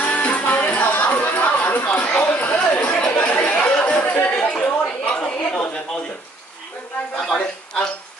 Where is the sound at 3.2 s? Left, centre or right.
Left.